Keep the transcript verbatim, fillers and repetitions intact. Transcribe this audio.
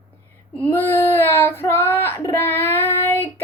เมื่อเคราะห์ร้าย